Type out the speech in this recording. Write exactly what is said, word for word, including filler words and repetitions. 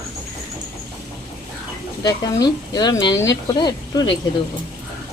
এটাকে আমি এবার ম্যারিনেট করে একটু রেখে দেবো।